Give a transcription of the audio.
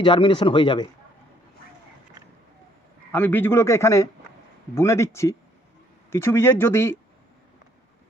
Germination হয়ে যাবে। আমি বীজগুলোকে এখানে বুনে দিচ্ছি। কিছু বীজের যদি